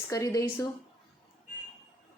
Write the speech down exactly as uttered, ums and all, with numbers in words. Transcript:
કરી દઈશું.